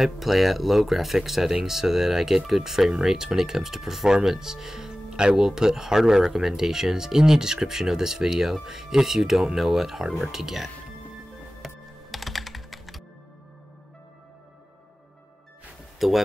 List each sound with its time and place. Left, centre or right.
0.0 s speech: centre
11.6 s computer keyboard: centre
16.0 s speech: centre